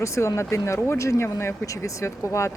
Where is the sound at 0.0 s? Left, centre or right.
Left.